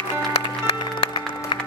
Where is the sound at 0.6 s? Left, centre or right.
Left.